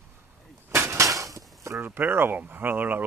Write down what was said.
There's a pair of them. Well, they're not